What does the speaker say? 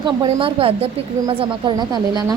कंपनीमार्फत अद्याप पीक विमा जमा करण्यात आलेला नाही.